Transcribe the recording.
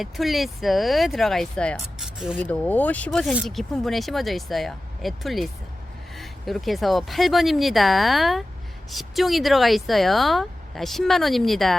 에툴리스 들어가 있어요. 여기도 15cm 깊은 분에 심어져 있어요. 에툴리스. 이렇게 해서 8번입니다. 10종이 들어가 있어요. 10만원입니다.